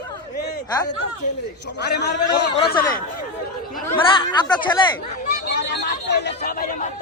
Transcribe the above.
হ্যাঁ, ওরা ছেলে, মানে আপনার ছেলে?